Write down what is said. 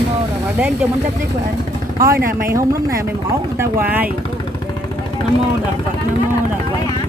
Mô Đà Phật, đến cho mình sắp tiếp rồi. Thôi nè, mày hung lắm nè, mày mổ người ta hoài. Nam mô Đà Phật, Nam mô Đà Phật.